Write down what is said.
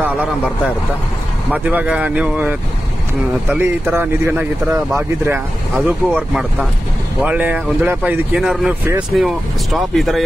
Alarm ಬರ್ತಾ ಇರುತ್ತೆ. ಮತ್ತು ಇವಾಗ ನೀವು ತಲೆ ಈ ಥರ ನಿದ್ಗಣ್ಣಾಗ ಈ ಥರ ಬಾಗಿದ್ರೆ ಅದಕ್ಕೂ ವರ್ಕ್ ಮಾಡುತ್ತಾ. ಒಳ್ಳೆ ಒಂದ್ವೇಳೆಪ್ಪ ಇದಕ್ಕೆ ಏನಾದ್ರು ನೀವು ಫೇಸ್ ನೀವು ಸ್ಟಾಪ್ ಈ ಥರ.